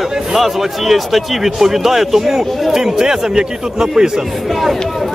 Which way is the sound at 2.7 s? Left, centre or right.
Centre.